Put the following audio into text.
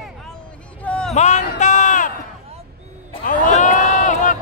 Mantap. Allah.